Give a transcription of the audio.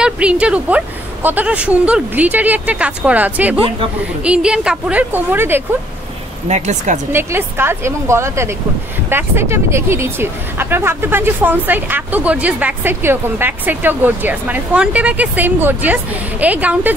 প্রিন্টের উপর কতটা সুন্দর গ্লিটারি একটা কাজ করা আছে এবং ইন্ডিয়ান কাপড়ের কোমরে দেখুন নেকলেস কাজ, নেকলেস কাজ এবং গলাতে দেখুন। ব্যাক সাইডটা আমি দেখিয়ে দিচ্ছি। আপনারা ভাবতে পারেন যে ফ্রন্ট সাইড এত gorgeous, back side কিরকম? ব্যাক সাইডটাও গর্জিয়াস, মানে ফ্রন্টে ব্যাকে সেম গর্জিয়াস। এই গাউনটা।